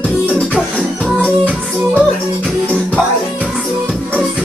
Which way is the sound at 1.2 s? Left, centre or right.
Left.